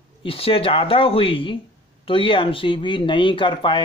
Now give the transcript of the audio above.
इससे ज़्यादा हुई तो ये MCB नहीं कर पाएगा।